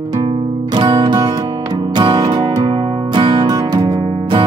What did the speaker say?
(no speech)